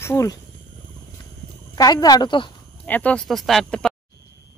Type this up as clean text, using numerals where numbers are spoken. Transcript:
Full. Kaik da aro to. Eto aste aste atte.